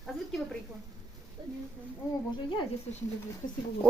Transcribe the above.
А звідки ви приїхали? О, Боже, я Одессу очень люблю. Спасибо.